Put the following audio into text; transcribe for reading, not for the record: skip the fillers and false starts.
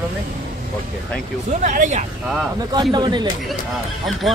Okay, thank you. सुन, अरे यार। हाँ। हमें कौन बनेले? हाँ। हम।